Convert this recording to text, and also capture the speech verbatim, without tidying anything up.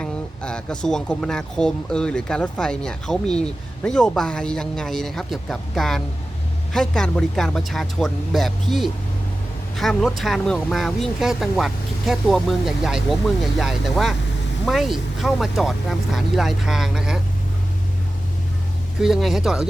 เอ่อกระทรวงคมนาคมเอยหรือการรถไฟเนี่ยเขามีนโยบายยังไงนะครับ เกี่ยวกับการ ให้การบริการประชาชนแบบที่ ทำรถชานเมืองออกมาวิ่งแค่จังหวัดแค่ตัวเมืองใหญ่ๆ หัวเมืองใหญ่ ๆ แต่ว่าไม่เข้ามาจอดตามสถานีรายทางนะฮะ คือยังไงฮะจอดอยุ